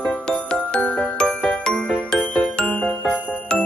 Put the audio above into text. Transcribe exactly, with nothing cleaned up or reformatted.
(no speech)